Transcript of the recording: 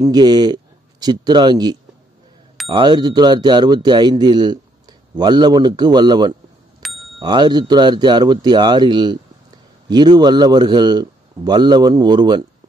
இங்கே சித்ராங்கி. 1965இல் வல்லவனுக்கு வல்லவன். 1966இல் இரு வல்லவர்கள் வல்லவன் ஒருவன்.